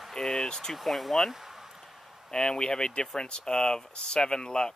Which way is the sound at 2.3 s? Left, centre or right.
Centre.